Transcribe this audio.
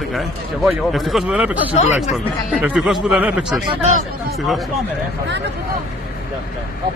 Ευτυχώς που δεν έπαιξες τουλάχιστον. Ευτυχώς που δεν έπαιξες. Ευτυχώς.